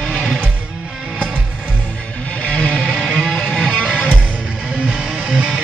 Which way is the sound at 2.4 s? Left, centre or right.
Left.